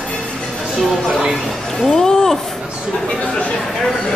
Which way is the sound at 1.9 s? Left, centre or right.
Centre.